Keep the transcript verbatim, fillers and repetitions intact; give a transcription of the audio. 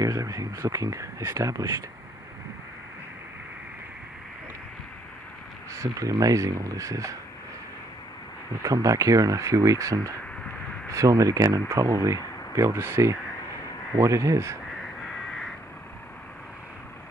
Everything's looking established. Simply amazing all this is. We'll come back here in a few weeks and film it again and probably be able to see what it is.